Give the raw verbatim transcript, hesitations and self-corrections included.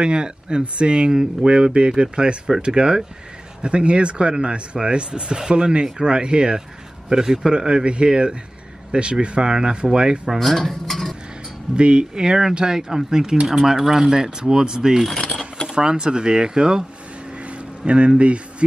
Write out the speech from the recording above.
It and seeing where would be a good place for it to go. I think here's quite a nice place. It's the fuller neck right here, but if we put it over here, that should be far enough away from it. The air intake, I'm thinking I might run that towards the front of the vehicle, and then the